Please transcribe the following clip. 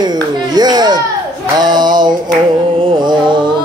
Yeah. How old.